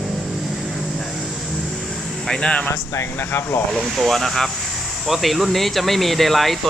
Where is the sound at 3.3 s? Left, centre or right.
Left.